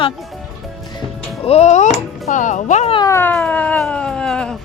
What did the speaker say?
Hoppa! Wow!